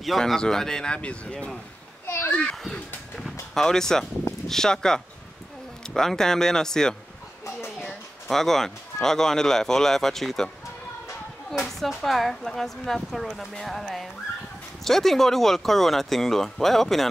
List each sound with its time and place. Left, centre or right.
0.2 s speech: centre
2.0 s children playing: left
3.5 s speech: centre
8.3 s speech: centre
11.6 s speech: centre